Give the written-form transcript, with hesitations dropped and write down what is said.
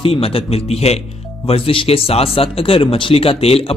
मदद मिलती है। वर्जिश के साथ साथ अगर मछली का तेल।